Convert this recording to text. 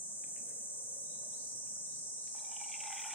(no speech)